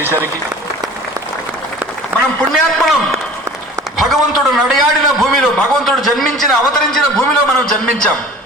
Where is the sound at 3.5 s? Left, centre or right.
Right.